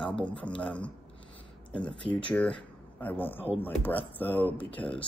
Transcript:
Album from them in the future. I won't hold my breath though, because